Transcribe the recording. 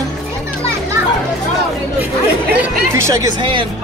If you shake his hand.